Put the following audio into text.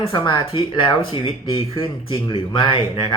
สมาธิแล้วชีวิตดีขึ้นจริงหรือไม่นะครั